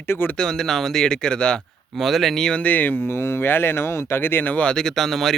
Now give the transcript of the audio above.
விட்டு கொடுத்து வந்து நான் வந்து எடுக்கிறதா? முதல்ல நீ வந்து உன் வேலை என்னவோ உன் தகுதி என்னவோ அதுக்கு தகுந்த மாதிரி.